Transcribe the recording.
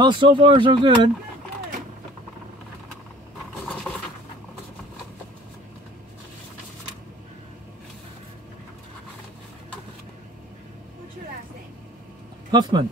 Well, so far so good. Good, good. What's your last name? Huffman.